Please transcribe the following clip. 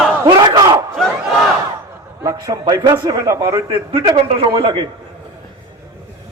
লাকসাম বাইপাসে বেটা পার হইতে 2টা ঘন্টা সময় লাগে।